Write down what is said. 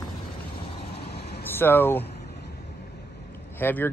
So, have your